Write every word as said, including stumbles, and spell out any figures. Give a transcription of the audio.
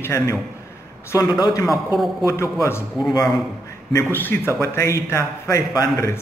Channel. So ndoda kuti makorokoto kuvazukuru vangu nekusvitsa kwataita five hundred.